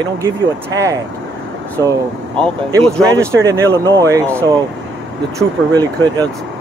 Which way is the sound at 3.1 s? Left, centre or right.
Centre.